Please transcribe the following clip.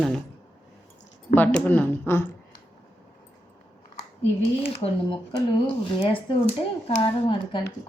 పట్టుకున్నాను. ఇవి కొన్ని ముక్కలు వేస్తూ ఉంటే కారం అది కలిపి.